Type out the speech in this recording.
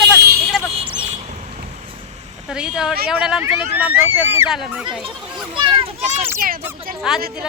बघ, इकडे बघ. तर इथं एवढ्या लांब चालत येऊन आमचा उपयोग बी झाला नाही काही. आधी तिला.